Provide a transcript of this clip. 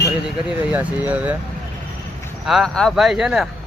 ખરીદી કરી રહ્યા છીએ હવે. આ ભાઈ છે ને.